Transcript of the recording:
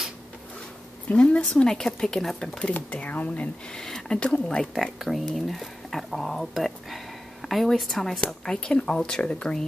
And then this one I kept picking up and putting down, and I don't like that green at all, but I always tell myself I can alter the green.